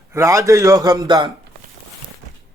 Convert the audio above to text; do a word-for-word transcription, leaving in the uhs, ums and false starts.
ராஜயோகம்தான்.